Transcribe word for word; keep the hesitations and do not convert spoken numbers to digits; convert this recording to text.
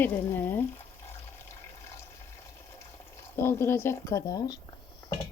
Üzerine dolduracak kadar.